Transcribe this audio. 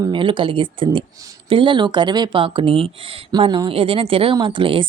మేలు కలిగిస్తుంది. పిల్లలు కరివేపాకుని మనం ఏదైనా తిరగమాతలో వేసి.